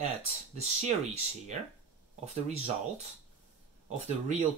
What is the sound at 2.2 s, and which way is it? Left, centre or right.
Speech, centre.